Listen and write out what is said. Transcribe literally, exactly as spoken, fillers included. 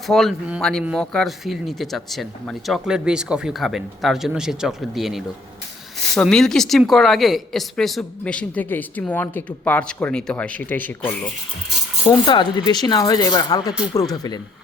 ফল মানে মকার ফিল নিতে চাচ্ছেন, মানে chocolate base coffee খাবেন, তার জন্য সে চকলেট দিয়ে নিল। So milk steam করার আগে এসপ্রেসো মেশিন থেকে স্টিম ওয়ানকে একটু পার্চ করে নিতে হয়, সেটাই সে করলো। ফোমটা যদি বেশি না হয়ে যায়, এবার হালকা একটু উপরে উঠে ফেলেন।